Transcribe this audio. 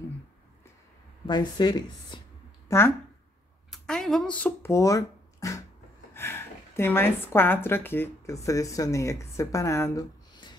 Vai ser esse, tá? Aí, vamos supor, tem mais quatro aqui, que eu selecionei aqui separado.